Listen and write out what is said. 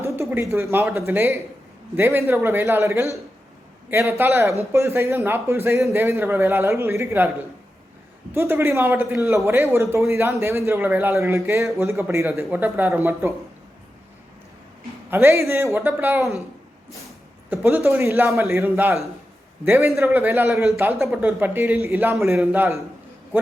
தூத்துக்குடி மாவட்டத்திலே தேவேந்திரகுல வேளாளர்கள் ஏறத்தாழ 30% 40% தேவேந்திரகுல வேளாளர்கள் இருக்கிறார்கள். தூத்துக்குடி மாவட்டத்தில் உள்ள ஒரே ஒரு தொகுதி தான் தேவேந்திரகுல வேளாளர்களுக்கு ஒதுக்கப்படுகிறது, ஒட்டப்பிடாரம் மட்டும். அதே இது ஒட்டப்பிடாரம் பொது தொகுதி இல்லாமல் இருந்தால், தேவேந்திரகுல வேளாளர்கள் தாழ்த்தப்பட்டோர் பட்டியலில் இல்லாமல் இருந்தால்.